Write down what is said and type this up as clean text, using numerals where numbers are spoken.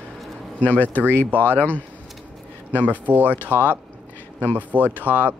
Number 3 bottom, number 4 top, number 4 top.